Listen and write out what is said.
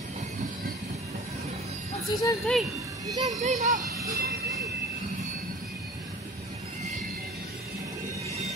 Ze zijn thee! Ze zijn thee, man!